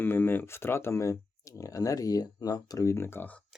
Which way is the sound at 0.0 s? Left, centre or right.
Left.